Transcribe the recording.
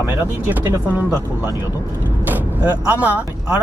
Kamera değil, cep telefonunu da kullanıyordum. Ama